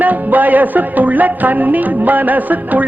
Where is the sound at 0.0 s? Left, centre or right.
Right.